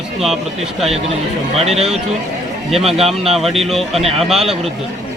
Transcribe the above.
આ પ્રતિષ્ઠા યજ્ઞ હું સંભાળી રહ્યો છું, જેમાં ગામના વડીલો અને આબાલ વૃદ્ધ.